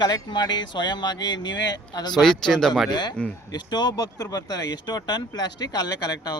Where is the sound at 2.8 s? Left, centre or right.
Left.